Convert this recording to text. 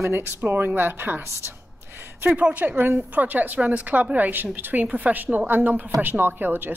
In exploring their past. Through projects run as collaboration between professional and non-professional archaeologists.